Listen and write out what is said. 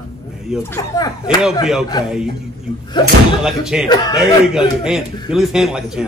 Yeah, you'll be okay. You handle it like a champ. There you go. You at least handle it like a champ.